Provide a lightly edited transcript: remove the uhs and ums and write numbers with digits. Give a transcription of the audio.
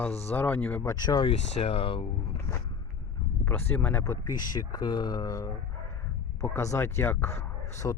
Зарані вибачаюся. Просив мене підписчик показати, як.